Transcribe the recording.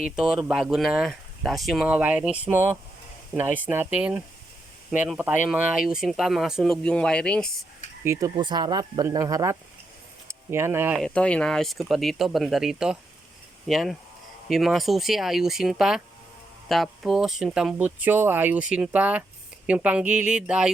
Radiator, bago na. Tapos yung mga wirings mo, inayos natin. Meron pa tayong mga ayusin pa, mga sunog yung wirings. Dito po sa harap, bandang harap. Yan, ito, inaayos ko pa dito, banda rito. Yan. Yung mga susi, ayusin pa. Tapos, yung tambutso, ayusin pa. Yung panggilid, ayusin.